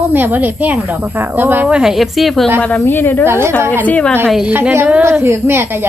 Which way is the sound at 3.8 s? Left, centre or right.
Centre.